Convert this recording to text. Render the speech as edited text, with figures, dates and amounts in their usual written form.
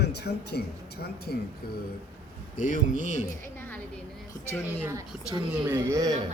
Chanting 그 내용이 부처님에게.